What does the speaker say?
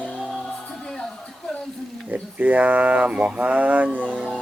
예삐야, 뭐하니?